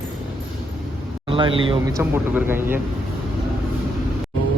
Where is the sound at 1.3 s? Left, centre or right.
Centre.